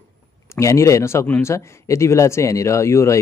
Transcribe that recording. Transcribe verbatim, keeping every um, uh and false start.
यहाँनिर हेर्न सक्नुहुन्छ यति बेला चाहिँ यहाँनिर यो रहेको।